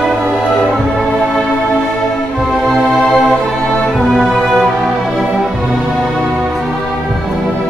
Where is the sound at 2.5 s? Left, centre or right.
Centre.